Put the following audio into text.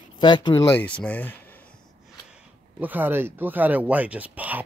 Factory lace, man. Look how that white just pop.